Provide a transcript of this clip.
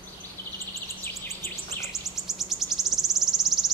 (no speech)